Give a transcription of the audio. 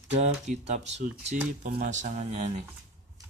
Ada kitab suci pemasangannya ini.